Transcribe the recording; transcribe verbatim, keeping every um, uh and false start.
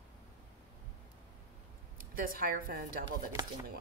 This Hierophant and Devil that he's dealing with.